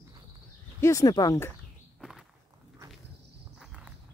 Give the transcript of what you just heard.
Hier ist eine Bank.